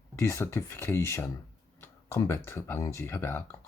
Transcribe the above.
Desertification Combat 방지 협약.